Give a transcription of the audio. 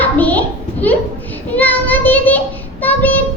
হুম, রাঙা দে দে, তবে।